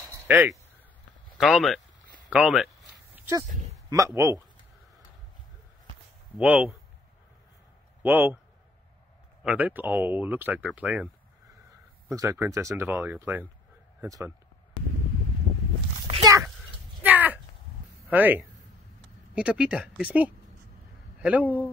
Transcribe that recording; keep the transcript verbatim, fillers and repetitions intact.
Hey, calm it. Calm it. Just, my, whoa. Whoa. Whoa. Are they, oh, looks like they're playing. Looks like Princess and Diwali are playing. That's fun. Yeah. Yeah. Hi. Mita Pita, it's me. Hello.